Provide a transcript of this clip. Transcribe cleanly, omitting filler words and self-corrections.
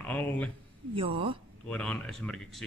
Alle. Joo. Tuodaan esimerkiksi.